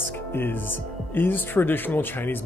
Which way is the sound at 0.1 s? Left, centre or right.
Left.